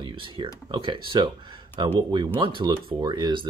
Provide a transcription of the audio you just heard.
Here. Okay, so what we want to look for is the